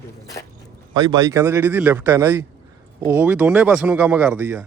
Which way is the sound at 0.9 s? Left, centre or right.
Centre.